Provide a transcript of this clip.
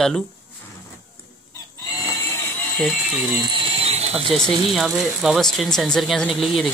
चालू, फिर ग्रीन। अब जैसे ही यहाँ पे वापस ट्रेन सेंसर के यहाँ से निकलेगी, ये देखिए।